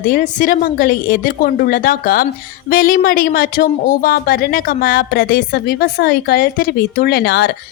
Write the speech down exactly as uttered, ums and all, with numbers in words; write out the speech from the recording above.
சிரமங்களை எதிர்கொண்டுள்ளதாக வெலிமடை மற்றும் ஊவா பரணகம பிரதேச விவசாயிகள் தெரிவித்துள்ளனர்.